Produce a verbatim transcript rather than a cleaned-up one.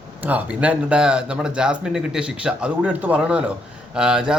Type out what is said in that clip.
ആ പിന്നെ എന്റെ നമ്മുടെ ജാസ്മിന് കിട്ടിയ ശിക്ഷ അതുകൂടി എടുത്ത് പറയണമല്ലോ. ആ, ജാസ്മിൻ.